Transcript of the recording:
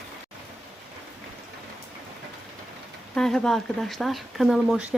Merhaba arkadaşlar, kanalıma hoş